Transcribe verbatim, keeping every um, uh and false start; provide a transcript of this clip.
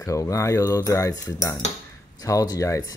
可我跟阿佑都最爱吃蛋，超级爱吃。